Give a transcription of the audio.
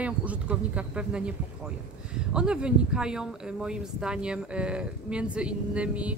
W użytkownikach pewne niepokoje. One wynikają moim zdaniem między innymi